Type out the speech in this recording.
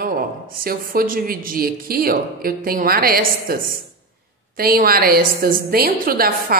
Ó, se eu for dividir aqui, ó, eu tenho arestas. Tenho arestas dentro da